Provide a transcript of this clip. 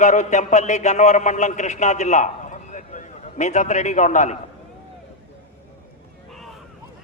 గారు, తెంపల్లి, గన్నవరం మండలం, కృష్ణా జిల్లా. మీ జత రెడీగా ఉండాలి.